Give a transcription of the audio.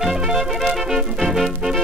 (no speech)